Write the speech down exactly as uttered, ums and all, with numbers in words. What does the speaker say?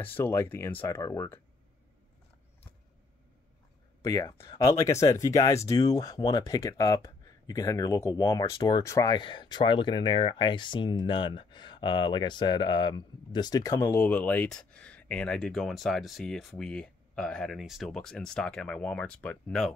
I still like the inside artwork. But yeah, uh, like I said, if you guys do wanna pick it up, you can head to your local Walmart store. Try, try looking in there. I seen none. Uh, like I said, um, this did come in a little bit late, and I did go inside to see if we, uh, had any steelbooks in stock at my Walmarts, but no.